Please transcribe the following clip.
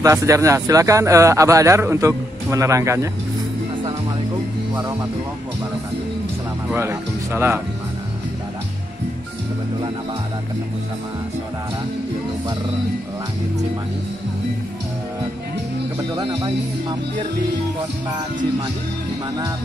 Sejarahnya. Silakan Abah Adar untuk menerangkannya. Assalamualaikum warahmatullahi wabarakatuh. Selamat Waalaikumsalam. Di mana berada? Kebetulan Abah ada ketemu sama saudara YouTuber Langit Cimahi. Kebetulan Abah ini mampir di kota Cimahi, di mana